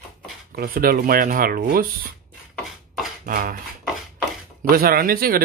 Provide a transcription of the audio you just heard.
Kalau sudah lumayan halus, nah, gue saranin sih nggak.